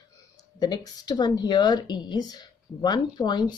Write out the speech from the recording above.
The next one here is 1.